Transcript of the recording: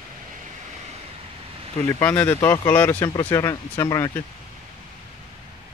Tulipanes de todos colores siempre siembran aquí.